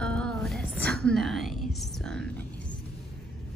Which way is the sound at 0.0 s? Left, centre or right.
Centre.